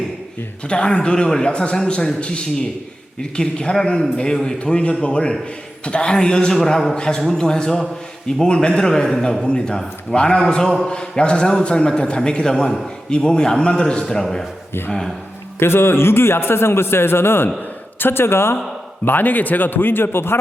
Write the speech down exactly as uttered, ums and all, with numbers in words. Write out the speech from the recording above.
부단한 노력을 약사생물사님 지시 이렇게 이렇게 하라는 내용의 도인절법을 부단하게 연습을 하고 계속 운동해서 이 몸을 만들어 가야 된다고 봅니다. 안 하고서 약사생물사님한테 다 맡기다 보면 이 몸이 안 만들어지더라고요. 예. 예. 그래서 유교 약사상불사에서는 첫째가 만약에 제가 도인절법 하라.